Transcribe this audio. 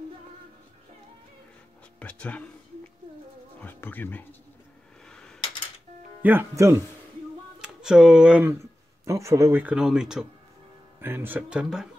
That's better. That's bugging me. Yeah, done. So hopefully we can all meet up in September.